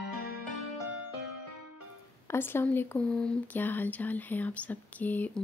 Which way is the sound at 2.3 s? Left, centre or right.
Left.